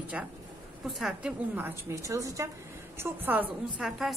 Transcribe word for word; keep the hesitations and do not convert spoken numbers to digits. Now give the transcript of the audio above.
Bu serptiğim unla açmaya çalışacağım. Çok fazla un serperseniz